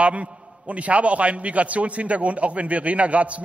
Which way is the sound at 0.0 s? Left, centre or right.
Right.